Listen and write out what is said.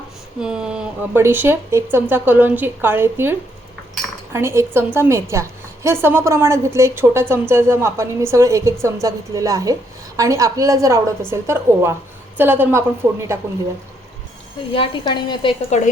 बडीशेप, 1 चमचा कलोंजी, काळे तीळ आणि 1 चमचा मेथ्या. हे समप्रमाणात घेतले. एक छोटा चमचाच्या मापाने मी सगळं एक एक चमचा घेतलेला आहे. आणि आपल्याला जर आवडत असेल तर ओवा. चला तर मग आपण फोडणी टाकून घेऊयात. तर या ठिकाणी मी आता एका कढई.